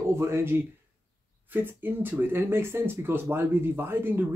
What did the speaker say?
Overall energy fits into it, and it makes sense because while we're dividing the